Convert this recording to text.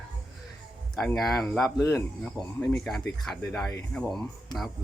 การงานราบรื่นนะครับผมไม่มีการติดขัดใดๆนะครับผมนะครับ